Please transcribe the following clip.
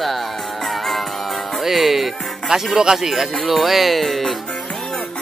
Kasih bro, kasih dulu.